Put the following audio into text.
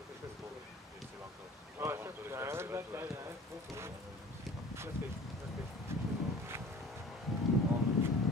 Jestli vám to. No, ne.